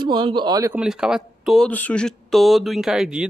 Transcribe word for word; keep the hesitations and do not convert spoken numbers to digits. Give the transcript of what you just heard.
Ângulo, olha como ele ficava todo sujo, todo encardido.